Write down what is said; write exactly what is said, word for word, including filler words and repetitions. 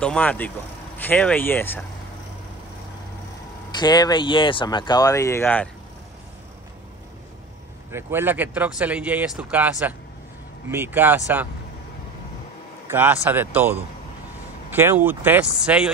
Automático. Qué belleza. Qué belleza me acaba de llegar. Recuerda que Trucks L N J es tu casa, mi casa, casa de todo. Kenwood T seis.